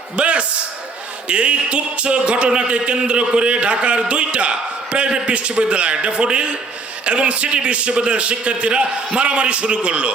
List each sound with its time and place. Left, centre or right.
0.2 s a man's voice: right